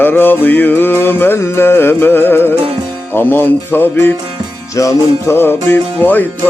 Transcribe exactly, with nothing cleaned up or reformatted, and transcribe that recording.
Yaralıyım elleme, aman tabip, canım tabip, vay.